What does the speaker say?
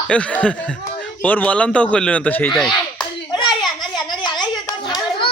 ওর বললাম তো করলো না তো সেইটাই।